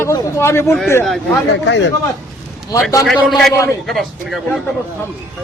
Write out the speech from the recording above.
आम्ही बोलतोय. काय झालं? मतदान करून आलो आम्ही. बस, कोणी काय बोलू नका.